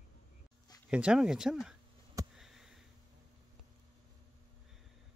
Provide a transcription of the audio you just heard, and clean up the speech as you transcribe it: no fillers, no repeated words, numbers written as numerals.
괜찮아, 괜찮아.